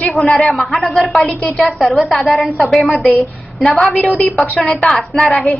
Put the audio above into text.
होणाऱ्या महानगरपालिकेच्या सर्वसाधारण सभेमध्ये नवा विरोधी पक्षनेता असणार आहे.